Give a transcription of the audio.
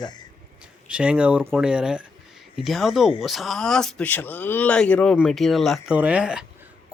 ಶೇಂಗಾ ಹುರ್ಕೊಂಡಿದ್ದಾರೆ. ಇದ್ಯಾವುದೋ ಹೊಸ ಸ್ಪೆಷಲ್ಲಾಗಿರೋ ಮೆಟೀರಿಯಲ್ ಹಾಕ್ತವ್ರೆ.